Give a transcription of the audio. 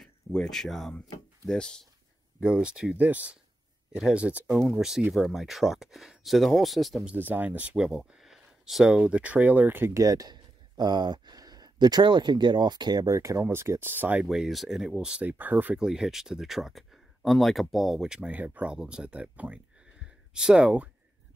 which this goes to this. It has its own receiver in my truck. So the whole system's designed to swivel. So the trailer can get off camber, it can almost get sideways, and it will stay perfectly hitched to the truck, unlike a ball, which might have problems at that point. So